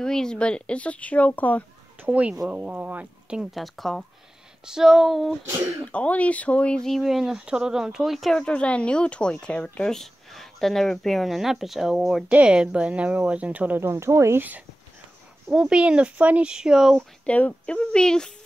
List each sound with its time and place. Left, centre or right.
0.0 s speech: centre; by 1.6 s left
2.0 s speech: centre
3.5 s speech: centre
4.6 s speech: centre
5.9 s speech: left
6.8 s speech: centre
8.4 s speech: centre
9.8 s speech: centre
12.3 s speech: centre
13.7 s speech: right
15.5 s speech: centre
16.5 s speech: centre
17.3 s speech: left